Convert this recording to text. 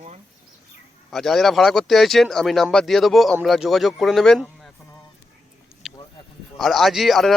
আর যারা যারা ভাড়া করতে চাইছেন আমি নাম্বার দিয়ে দেবো, আপনারা যোগাযোগ করে নেবেন। আর আজই আর।